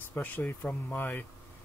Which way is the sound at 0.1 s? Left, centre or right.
Left.